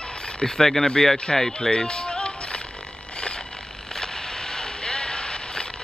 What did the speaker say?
If they're going to be okay, please.